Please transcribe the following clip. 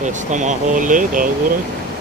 اس تا ماحول ہے، داور ہے۔